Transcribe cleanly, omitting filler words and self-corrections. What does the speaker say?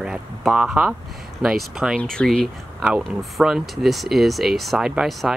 At Baja, nice pine tree out in front. This is a side-by-side.